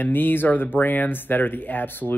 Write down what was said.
And these are the brands that are the absolute